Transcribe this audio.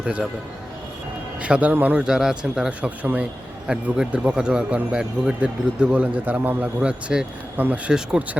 উঠে যাবে। সাধারণ মানুষ যারা আছেন তারা সবসময় অ্যাডভোকেটদের বকাঝকা করেন বা অ্যাডভোকেটদের বিরুদ্ধে বলেন যে তারা মামলা ঘোরাচ্ছে, মামলা শেষ করছে।